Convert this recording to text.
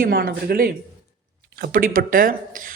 மாணவர்களே, அப்படிப்பட்ட